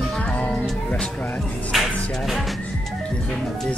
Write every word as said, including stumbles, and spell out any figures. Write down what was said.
Tong Restaurant in South Seattle. Give them a visit.